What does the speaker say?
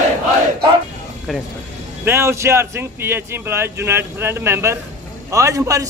करें स्टार्ट। मैं Hoshiyar Singh, PHE employee united front member. आज हमारी।